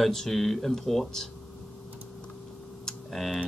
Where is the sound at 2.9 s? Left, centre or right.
Centre.